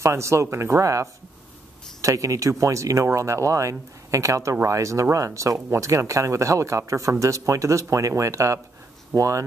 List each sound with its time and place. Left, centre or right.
0.0 s speech: right